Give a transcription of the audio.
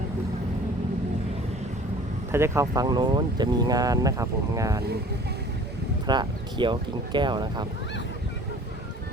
ถ้าจะเข้าฝั่งโน้นจะมีงานนะครับผมงาน พระเขียวกิ่งแก้วนะครับ